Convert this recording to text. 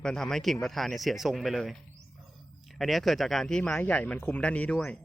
มันทำให้กิ่งประธานเนี่ยเสียทรงไปเลย อันนี้เกิดจากการที่ไม้ใหญ่มันคุมด้านนี้ด้วย